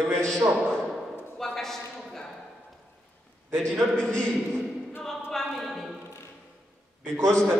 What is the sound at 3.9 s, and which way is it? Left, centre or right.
Speech, centre.